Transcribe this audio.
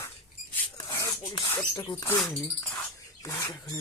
পরিষ্কারটা করতে হয়নি। এখন।